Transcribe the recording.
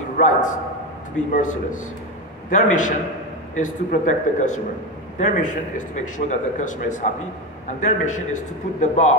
Right to be merciless. Their mission is to protect the customer. Their mission is to make sure that the customer is happy, and their mission is to put the bar.